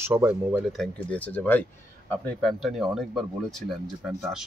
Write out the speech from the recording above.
সবাই মোবাইলে thank you দিয়েছে যে ভাই আপনি এই প্যান্টটা নিয়ে অনেকবার বলেছিলেন যে প্যান্টটা।